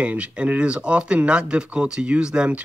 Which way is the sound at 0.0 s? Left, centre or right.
Right.